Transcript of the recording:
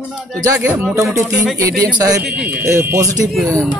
ᱛᱚ ᱡᱟᱜᱮ ᱢᱚᱴᱟᱢᱩᱴᱤ ᱛᱤᱦᱤᱧ ADM ᱥᱟᱦᱮᱵ ᱯᱚᱡᱤᱴᱤᱵᱷ᱾